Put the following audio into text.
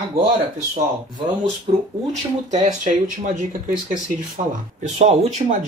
Agora, pessoal, vamos para o último teste aí, última dica que eu esqueci de falar. Pessoal, última